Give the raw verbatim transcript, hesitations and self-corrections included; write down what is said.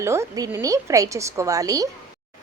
దీనిని ఫ్రై చేసుకోవాలి.